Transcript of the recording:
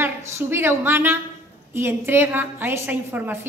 Su vida humana y entrega a esa información.